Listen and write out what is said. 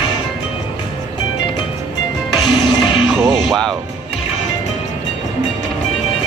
Cool, wow.